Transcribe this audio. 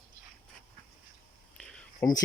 ผม